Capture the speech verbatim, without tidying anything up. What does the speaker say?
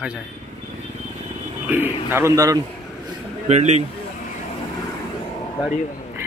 যায়। দারুণ দারুণ বিল্ডিং। দাঁড়িয়ে।